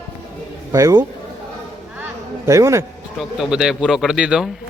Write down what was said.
ભાઈવું ભાઈવું ને સ્ટોક તો બધાએ પૂરો કરી દીધો.